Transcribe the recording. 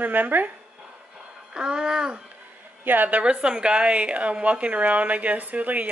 Remember? I don't know. Yeah, there was some guy walking around, I guess he was like a